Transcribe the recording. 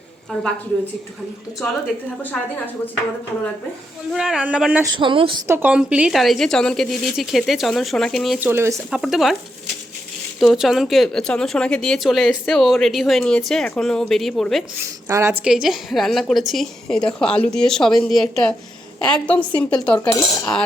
আর বাকি রয়েছে একটুখানি। তো চলো দেখতে থাকো সারাদিন, আশা করছি তোমাদের ভালো লাগবে। বন্ধুরা রান্নাবান্না সমস্ত কমপ্লিট। আর এই যে চন্দনকে দিয়ে দিয়েছি খেতে, চন্দন সোনাকে নিয়ে চলে এসেছে। পাপড় দেবো আর? তো চন্দন সোনাকে দিয়ে চলে এসছে, ও রেডি হয়ে নিয়েছে, এখন ও বেরিয়ে পড়বে। আর আজকে এই যে রান্না করেছি, এই দেখো আলু দিয়ে সবেন দিয়ে একটা একদম সিম্পল তরকারি। আর